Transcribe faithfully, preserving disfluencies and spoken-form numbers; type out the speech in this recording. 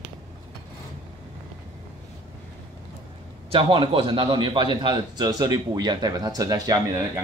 这样晃的过程当中，你会发现它的折射率不一样，代表它沉在下面的阳。